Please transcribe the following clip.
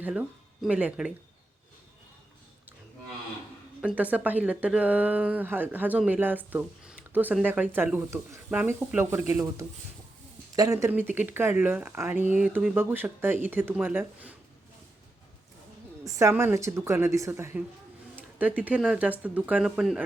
निघालो मेल्याकडे. पण तसं पाहिलं तर हा हा जो मेला असतो तो संध्याकाळी चालू होतो. मग आम्ही खूप लवकर गेलो होतो. त्यानंतर मी तिकीट काढलं आणि तुम्ही बघू शकता, इथे तुम्हाला सामानाची दुकानं दिसत आहे. तर तिथे ना जास्त दुकानं पण.